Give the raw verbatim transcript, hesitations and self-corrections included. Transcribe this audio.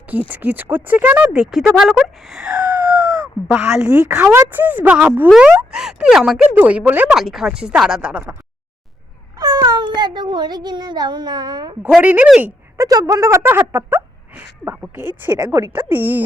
কিচকিচ করছে কেন দেখি তো ভালো করে। বালি খাওয়াচ্ছিস বাবু, তুই আমাকে দই বলে বালি খাওয়াচ্ছিস। দাঁড়া দাঁড়া দাঁড়া। আমাকে একটা ঘড়ি কিনে দাও না। ঘড়ি নিবি? তা চোখ বন্ধ করতো, হাত পাততো। বাবুকে এই ছেঁড়া ঘড়িটা দিই।